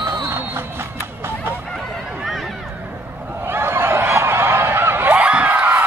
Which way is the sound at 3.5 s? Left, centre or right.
Right.